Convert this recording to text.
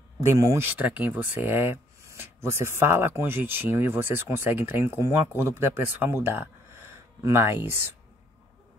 Demonstra quem você é, você fala com jeitinho e vocês conseguem entrar em comum acordo para a pessoa mudar. Mas